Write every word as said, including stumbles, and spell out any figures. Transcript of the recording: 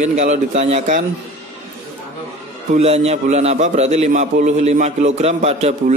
Mungkin kalau ditanyakan bulannya bulan apa, berarti lima puluh lima kilogram pada bulan.